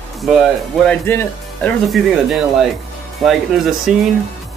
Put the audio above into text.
But what I didn't, there was a few things I didn't like. Like, there's a scene.